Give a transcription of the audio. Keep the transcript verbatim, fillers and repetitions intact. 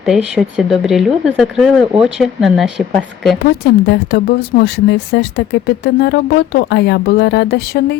Те, що ці добрі люди закрили очі на наші паски. Потім дехто був змушений все ж таки піти на роботу, а я була рада, що не.